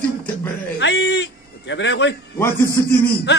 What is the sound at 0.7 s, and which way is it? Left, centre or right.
A man's voice, left.